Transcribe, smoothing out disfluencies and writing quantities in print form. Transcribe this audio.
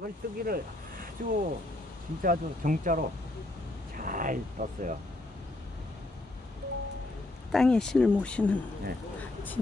뜨기를 아주 진짜 아주 정자로 잘 떴어요. 땅의 신을 모시는. 네.